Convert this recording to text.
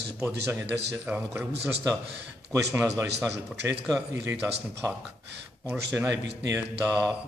Podizanje dece ranog uzrasta, koje smo nazvali Snaži od početka ili Das Park. Ono što je najbitnije da